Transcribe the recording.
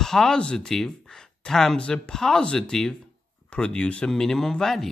Positive times a positive produce a minimum value.